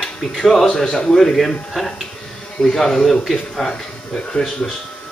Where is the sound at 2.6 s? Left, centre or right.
Left.